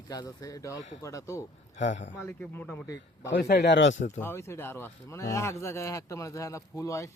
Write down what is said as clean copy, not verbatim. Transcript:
গাছ আছে, এটা অল্প কটা তো। হ্যাঁ হ্যাঁ। মালিকে মোটামুটি ওই সাইডে আরো আছে তো। হ্যাঁ, ওই সাইডে আরো আছে, মানে এক জায়গায় একটা, মানে যেখানে ফুল হয়।